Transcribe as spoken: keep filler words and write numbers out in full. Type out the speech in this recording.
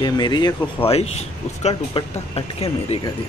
ये मेरी एक ख्वाहिश, उसका दुपट्टा अटके मेरी गली।